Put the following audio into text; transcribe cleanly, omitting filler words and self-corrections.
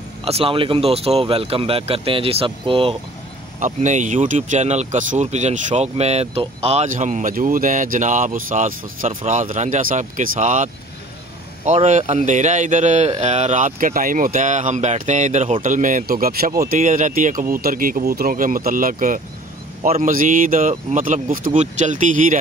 अस्सलाम वालेकुम दोस्तों, welcome back करते हैं जी सबको अपने YouTube channel कसूर पिजन शौक में। तो आज हम मौजूद हैं जनाब उस्ताद सरफराज रांझा साहब के साथ और अंधेरा इधर, रात का टाइम होता है, हम बैठते हैं इधर होटल में तो गपशप होती ही रहती है कबूतर की, कबूतरों के मुतल्लिक और मज़ीद मतलब गुफ्तगू चलती ही।